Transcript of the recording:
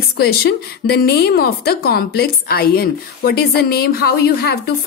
Next question, the name of the complex ion. What is the name? How you have to